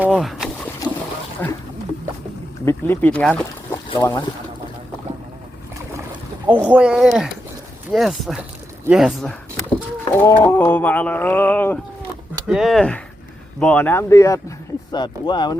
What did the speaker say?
บิดรีบปิดงาน ระวังนะ โอเค yes yes โอ้ มาแล้ว เย้ บ่อน้ำเดือดไอ้สัตว์ว่ามัน